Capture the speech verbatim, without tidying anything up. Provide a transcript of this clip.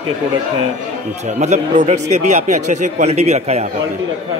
के प्रोडक्ट हैं। अच्छा, मतलब प्रोडक्ट्स के भी आपने अच्छे अच्छे क्वालिटी भी रखा है यहाँ पर। क्वालिटी रखा।